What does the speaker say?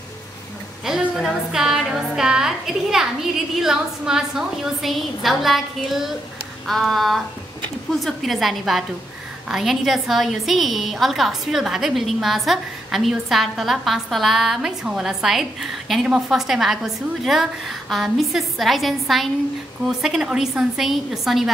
Hello, नमस्कार नमस्कार। यतिखेर हामी रिद्धि लाउन्जमा छौँ। यो चाहिँ जाउलाखेल पुलचोकतिर जाने बाटो यहाँनिर छ। यो चाहिँ अल्का हस्पिटल भएकै बिल्डिङमा छ। हामी यो 4 तला 5 तलामै छौँ होला सायद। यहाँनिर म फर्स्ट टाइम आएको छु र Mrs rise and साइनको second audition चाहिँ यो शनिबार।